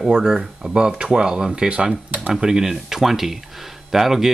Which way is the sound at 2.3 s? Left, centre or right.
Centre.